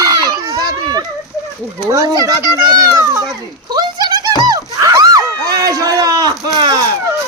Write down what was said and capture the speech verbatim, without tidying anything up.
তাড়াতাড়ি তাড়াতাড়ি তাড়াতাড়ি তাড়াতাড়ি। খুলছে না কেন? এই সরা।